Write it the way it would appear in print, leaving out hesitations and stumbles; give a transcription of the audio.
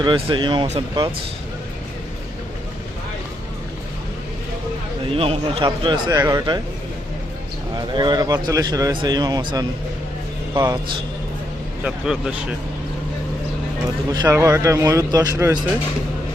রয়েছে ইমাম হাসান 5, ইমাম হাসান 7 রয়েছে 11টায়, আর 11টা 45-এ রয়েছে ইমাম হাসান 5 চাঁদপুরের উদ্দেশ্যে। দুপুর 12:30টায় ময়ূর 10 রয়েছে।